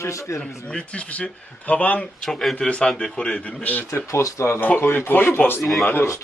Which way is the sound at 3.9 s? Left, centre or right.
Left.